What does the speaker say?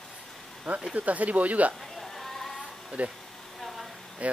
Hah, itu tasnya dibawa juga? Udah. Ayo.